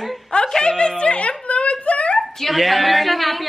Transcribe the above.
Okay, Mr. Influencer. Do you have a code or anything?